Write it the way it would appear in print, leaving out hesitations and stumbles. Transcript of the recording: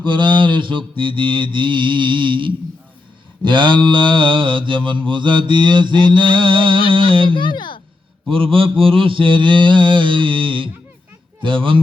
করার শক্তি দিয়ে দি। আল্লাহ, যেমন বোঝা দিয়েছিলেন পূর্বপুরুষের, তেমন।